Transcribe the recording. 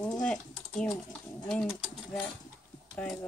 Let you win that, by the